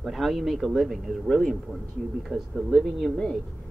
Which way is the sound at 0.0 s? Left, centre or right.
Centre.